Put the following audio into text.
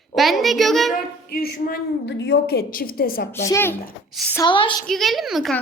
Ben de görev 24 düşman yok et çift hesaplaşmada. Şey, savaş girelim mi kanka?